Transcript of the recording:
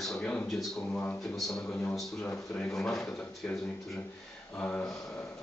Błogosławionym dziecko ma tego samego anioła stróża, które jego matka, tak twierdzą niektórzy.